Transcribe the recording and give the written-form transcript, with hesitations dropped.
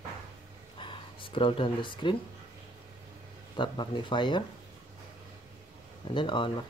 Scroll down the screen, tap magnifier, and then on.